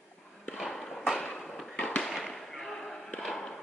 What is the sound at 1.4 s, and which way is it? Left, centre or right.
Fireworks, centre.